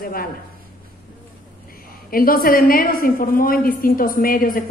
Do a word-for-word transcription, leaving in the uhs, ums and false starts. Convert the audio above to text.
De bala. El doce de enero se informó en distintos medios de